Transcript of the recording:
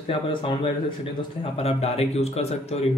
यहाँ पर sound vibration setting दोस्तों यहाँ पर आप डायरेक्ट यूज़ कर सकते हो।